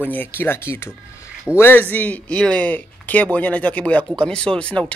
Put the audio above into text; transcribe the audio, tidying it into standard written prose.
Kwenye kila kitu. Uwezi ile cable yenyewe inaitwa cable ya kuka. Mimi sina.